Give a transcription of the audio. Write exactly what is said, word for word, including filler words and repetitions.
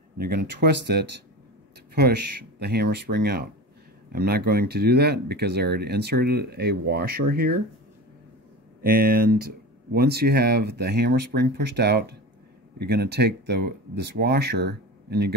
And you're gonna twist it to push the hammer spring out. I'm not going to do that because I already inserted a washer here. And once you have the hammer spring pushed out, you're gonna take the this washer and you're